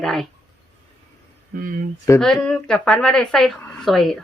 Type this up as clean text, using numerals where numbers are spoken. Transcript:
ได้ เป็น เพิ่นก็ฝันว่าได้ใส่สร้อย